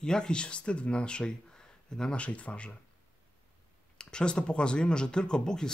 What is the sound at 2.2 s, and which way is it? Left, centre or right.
Speech, left.